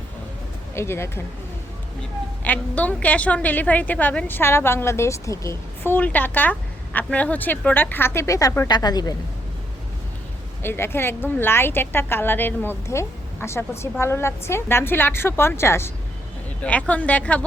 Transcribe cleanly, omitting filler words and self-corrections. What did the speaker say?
এই যে দেখেন, একদম ক্যাশ অন ডেলিভারিতে পাবেন সারা বাংলাদেশ থেকে। ফুল টাকা আপনারা হচ্ছে প্রোডাক্ট হাতে পেয়ে তারপরে টাকা দিবেন। এই দেখেন, একদম লাইট একটা কালারের মধ্যে, আশা করছি ভালো লাগছে। দাম ছিল 850। এখন দেখাবো।